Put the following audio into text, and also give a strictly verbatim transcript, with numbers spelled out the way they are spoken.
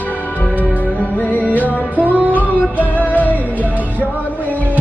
แต่ยังไม่ยอมพูดไปอยากย้อนเว